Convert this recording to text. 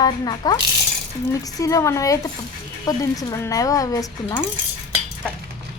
ఆరినాక మిక్సీలో మనం ఏదైతే పప్పు దినుసులు ఉన్నాయో అవి వేసుకుందాం.